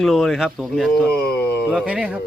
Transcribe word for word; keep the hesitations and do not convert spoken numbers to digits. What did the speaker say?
โลเลยครับผมเนี่ยตัวตัวแค่นี้ครับ